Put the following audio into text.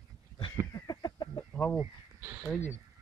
Havu. Vidím.